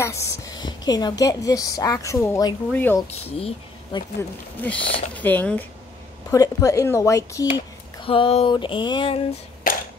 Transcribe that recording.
Yes. Okay, now get this actual, like, real key, like this thing. Put in the white key, code, and.